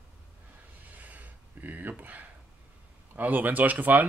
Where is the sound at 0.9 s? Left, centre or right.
Right.